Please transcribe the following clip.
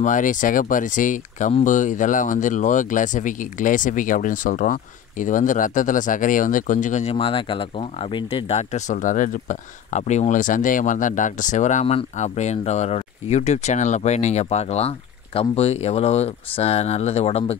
மாதிரி சிகப்பரிசி, கம்பு இதெல்லாம் வந்து லோ கிளைசமிக் அப்படின்னு சொல்கிறோம். இது வந்து ரத்தத்தில் சர்க்கரையை வந்து கொஞ்சம் கொஞ்சமாக தான் கலக்கும் அப்படின்ட்டு டாக்டர் சொல்கிறாரு. இப்போ அப்படி உங்களுக்கு சந்தேகமாக இருந்தால் டாக்டர் சிவராமன் அப்படின்றவரோட யூடியூப் சேனலில் போய் நீங்கள் பார்க்கலாம். கம்பு எவ்வளோ நல்லது உடம்புக்கு.